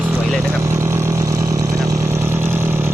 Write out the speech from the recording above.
สวยเลยนะครับ นะครับ